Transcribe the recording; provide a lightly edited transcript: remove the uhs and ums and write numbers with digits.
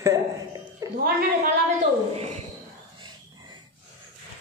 ধর না রে, পালাবে তো।